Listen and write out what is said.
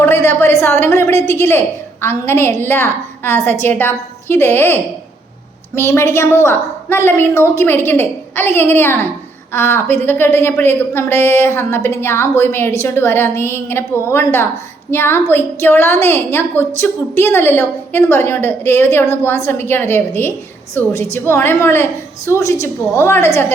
Order ചെയ്താൽ പോരെ, സാധനങ്ങൾ ഇവിടെ എത്തിക്കില്ലേ? അങ്ങനെയല്ല സച്ചിയേട്ടാ, ഇതേ മീൻ മേടിക്കാൻ പോവാ, നല്ല മീൻ നോക്കി മേടിക്കണ്ടേ, അല്ലെങ്കിൽ എങ്ങനെയാണ്? അപ്പം ഇതൊക്കെ കേട്ട് കഴിഞ്ഞപ്പോഴേക്കും നമ്മുടെ എന്നാ പിന്നെ ഞാൻ പോയി മേടിച്ചോണ്ട് വരാം, നീ ഇങ്ങനെ പോവണ്ട, ഞാൻ പൊയ്ക്കോളാന്നേ, ഞാൻ കൊച്ചു കുട്ടിയെന്നല്ലല്ലോ എന്ന് പറഞ്ഞുകൊണ്ട് രേവതി അവിടെ നിന്ന് പോകാൻ ശ്രമിക്കുകയാണ്. രേവതി സൂക്ഷിച്ചു പോണേ മോളെ, സൂക്ഷിച്ചു പോവാടെ ചക്കര.